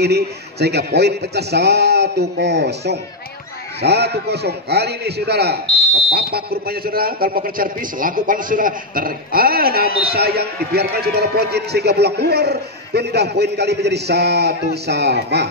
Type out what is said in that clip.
Ini sehingga poin pecah 1-0. 1-0 kali ini saudara. Papak rupanya saudara kalau melakukan servis lakukan sudah namun sayang dibiarkan saudara Pojin sehingga bola keluar. Pindah poin kali menjadi 1 sama.